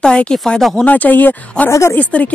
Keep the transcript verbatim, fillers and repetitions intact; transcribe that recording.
है कि फ़ायदा होना चाहिए। और अगर इस तरीके।